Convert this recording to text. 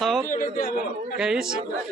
চাওক গাইজ।